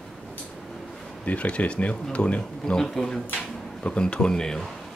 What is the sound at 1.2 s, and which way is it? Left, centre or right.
Speech, left.